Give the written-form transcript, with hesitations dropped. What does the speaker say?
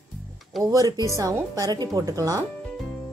ஒவ்வொரு பீஸாகவும் பரட்டி போட்டுக்கலாம்.